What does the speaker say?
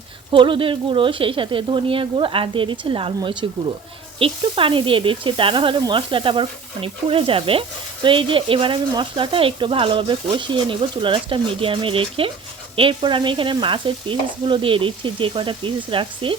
হলুদের গুঁড়ো, সেই সাথে ধনিয়া গুঁড়ো, আর দিয়ে দিচ্ছি লাল মরিচের গুঁড়ো। একটু পানি দিয়ে দিচ্ছি, তা নাহলে মশলাটা আবার মানে পুড়ে যাবে। তো এই যে এবার আমি মশলাটা একটু ভালোভাবে কষিয়ে নিব চুলা রাসটা মিডিয়ামে রেখে। এরপর আমি এখানে মাছের পিসেসগুলো দিয়ে দিচ্ছি, যে কয়টা পিসেস রাখছি।